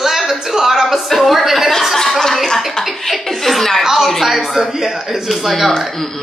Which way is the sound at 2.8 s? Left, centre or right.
Left.